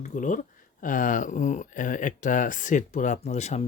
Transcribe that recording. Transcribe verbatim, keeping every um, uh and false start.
গুলোর একটা সেট পুরো আপনাদের সামনে।